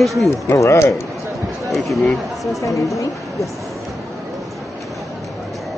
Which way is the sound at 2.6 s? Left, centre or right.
Left.